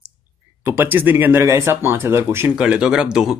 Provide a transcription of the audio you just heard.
तो 25 दिन के अंदर गाइस आप 5000 क्वेश्चन कर लेते हो अगर आप दो।